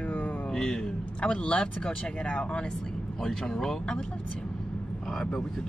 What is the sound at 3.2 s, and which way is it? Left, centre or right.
Speech, centre.